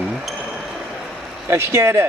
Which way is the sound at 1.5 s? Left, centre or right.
Right.